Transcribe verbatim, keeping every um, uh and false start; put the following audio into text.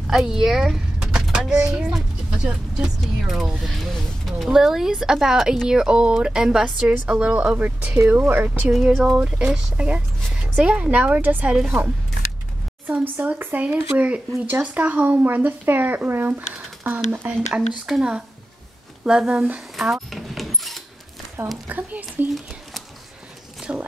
A year? Under a year? She's like just, just a year old and a little, little Lily's about a year old and Buster's a little over two or two years old-ish, I guess. So yeah, now we're just headed home. So I'm so excited. We're, we just got home. We're in the ferret room, um, and I'm just gonna let them out. So come here, sweetie. To let